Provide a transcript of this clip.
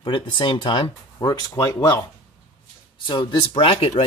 but at the same time works quite well. So this bracket right